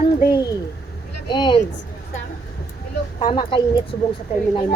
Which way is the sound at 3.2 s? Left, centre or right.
Centre.